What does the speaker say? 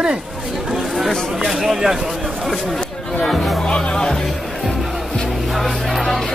Venez. Je reviens, je reviens.